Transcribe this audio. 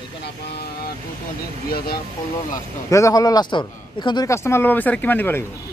এইখন আপোনাৰ 220, 2016 লাষ্টৰ। 2016 লাষ্টৰ। এইখন যদি কাষ্টমাৰ ল'ব বিচাৰে, কিমান দিব লাগিব?